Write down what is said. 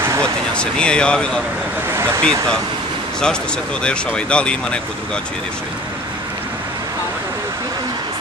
Životinja se nije javila da pita zašto se to dešava i da li ima neko drugačije rješenje. A kada je u pitanju